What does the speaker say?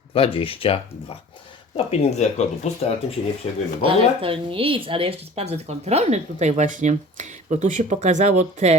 22. No pieniądze jak lodu puste, ale tym się nie przejmujemy w ogóle. Ale to nic, ale jeszcze sprawdzę kontrolny tutaj właśnie, bo tu się pokazało T.